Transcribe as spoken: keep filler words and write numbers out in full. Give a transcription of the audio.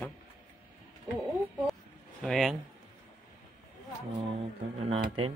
Oo po. So, ayan. So, turn on natin.